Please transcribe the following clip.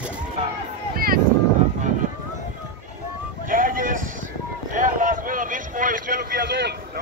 Judges, tell us whether this boy is 12 years old.